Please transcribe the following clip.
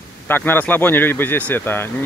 Так, на расслабоне люди бы здесь это...